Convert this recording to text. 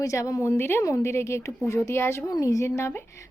যাবো মন্দিরে, মন্দিরে গিয়ে একটু পুজো দিয়ে আসবো নিজের নামে।